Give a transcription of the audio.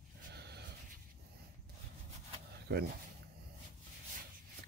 Go ahead and